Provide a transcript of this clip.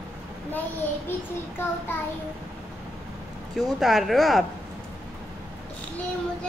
मैं ये भी छिलका उतारी हूँ। क्यों उतार रहे हो आप? इसलिए मुझे।